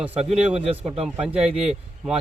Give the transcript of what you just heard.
సద్వినియోగం చేసుకుంటాం. పంచాయతీ మా.